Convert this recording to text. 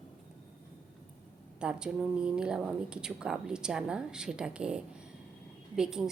তার জন্য নিয়ে নিলাম আমি কিছু কাবলি চানা, সেটাকে বেকিং।